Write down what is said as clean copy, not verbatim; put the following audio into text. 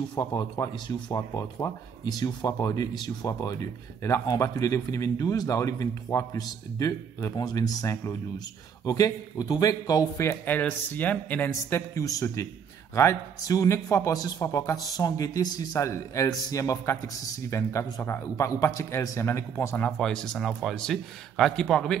Ou fwa par 3, isi ou fwa par 3, isi ou fwa par 2, isi ou fwa par 2. Lerla anba toulede pou fini vinn 12, lao li vinn 3 plis 2, repons vinn 5 lor 12. Ok? Ou trouve kan ou fer LCM, ena enn step ki ou sote. Right? Si ou nek fwa par 6, fwa par 4, san gete si sa LCM of 4 ek 6 li 24, ou pa check LCM la, nek ou pran sannla fwa isi, sannla fwa isi. Right? Ki pou arive?